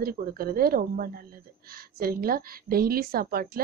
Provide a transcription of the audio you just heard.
கொடுக்கறது ரொம்ப நல்லது. சரிங்களா? டெய்லி சாப்பாட்டில்.